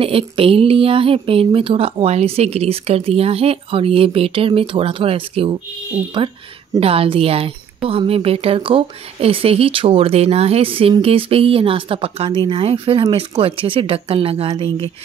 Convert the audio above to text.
एक पैन लिया है, पैन में थोड़ा ऑयल से ग्रीस कर दिया है और ये बैटर में थोड़ा थोड़ा इसके ऊपर डाल दिया है। तो हमें बैटर को ऐसे ही छोड़ देना है, सिम गैस पे ही ये नाश्ता पका देना है। फिर हम इसको अच्छे से ढक्कन लगा देंगे।